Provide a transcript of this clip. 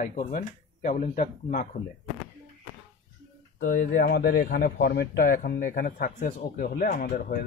করবেন ক্যাবলিংটা না খুলে। তো এই যে আমাদের এখানে ফরম্যাটটা এখন এখানে সাকসেস ওকে হলে আমাদের হয়ে।